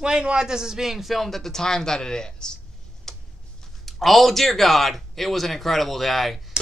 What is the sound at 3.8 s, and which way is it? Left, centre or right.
Speech, centre.